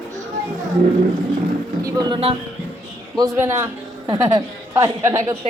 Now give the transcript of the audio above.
কি বললো না, বসবে না, পায়খানা করতে।